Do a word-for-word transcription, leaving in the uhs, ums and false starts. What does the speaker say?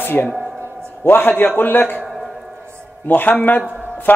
نفيا. واحد يقول لك محمد.